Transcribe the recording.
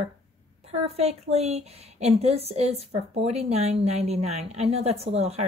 Perfectly, and this is for $49.99. I know that's a little hard.